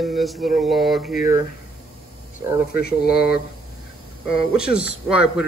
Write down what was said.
In this little log here, it's artificial log, which is why I put